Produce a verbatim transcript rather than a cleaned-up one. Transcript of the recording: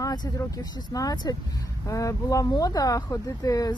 Років шістнадцять е, була мода ходити.